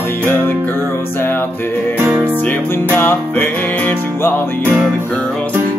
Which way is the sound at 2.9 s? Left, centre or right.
Left.